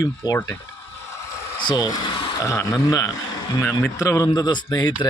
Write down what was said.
Important. So ನನ್ನ ಮಿತ್ರವೃಂದದ ಸ್ನೇಹಿತರೆ.